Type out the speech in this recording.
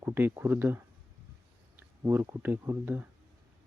Kute Khurd, Varkute Khurd.